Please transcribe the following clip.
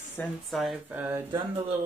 Since I've done the little